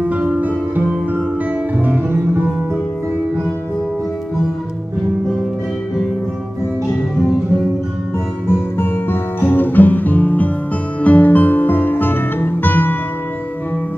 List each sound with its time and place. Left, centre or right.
0.0 s music: right
1.9 s music: right
8.5 s guitar: left
11.0 s music: left